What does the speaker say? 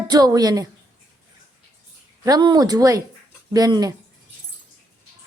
જોવું એને, રમવું જ હોય બેનને.